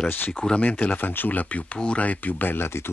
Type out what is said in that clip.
Era sicuramente la fanciulla più pura e più bella di tutte.